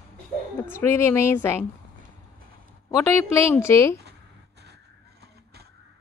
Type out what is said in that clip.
That's really amazing. What are you playing, Jay?